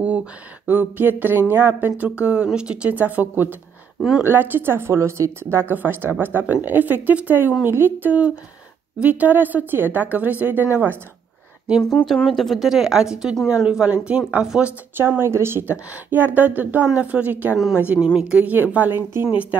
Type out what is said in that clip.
Cu pietre în ea pentru că nu știu ce ți-a făcut. Nu, la ce ți-a folosit dacă faci treaba asta? Pentru că efectiv ți-ai umilit viitoarea soție, dacă vrei să o iei de nevastă. Din punctul meu de vedere, atitudinea lui Valentin a fost cea mai greșită. Iar de doamna Flori chiar nu mai zic nimic. Valentin este